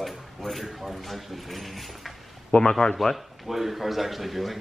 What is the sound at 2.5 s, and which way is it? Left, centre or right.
Speech, left.